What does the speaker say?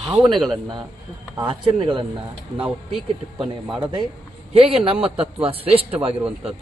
ಭಾವನೆಗಳನ್ನು, ಆಚರಣೆಗಳನ್ನು ನಾವು ಟೀಕೆ ಟಿಪ್ಪಣಿ ಮಾಡದೆ ಹೇಗೆ ನಮ್ಮ ತತ್ವ ಶ್ರೇಷ್ಠವಾಗಿರುವಂಥದ್ದು.